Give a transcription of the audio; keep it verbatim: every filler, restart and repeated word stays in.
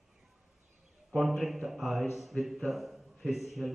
Contract the eyes with the facial.